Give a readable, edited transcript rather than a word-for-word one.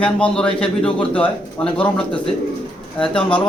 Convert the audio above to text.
Fan বন্ধ রেখে video করতে হয়, অনেক গরম লাগতেছে, তেমন ভালো।